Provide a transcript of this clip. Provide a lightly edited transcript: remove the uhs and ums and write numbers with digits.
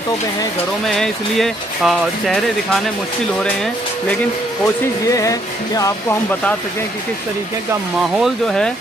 पे हैं, घरों में हैं, इसलिए चेहरे दिखाने मुश्किल हो रहे हैं। लेकिन कोशिश ये है कि आपको हम बता सकें कि किस तरीके का माहौल जो है।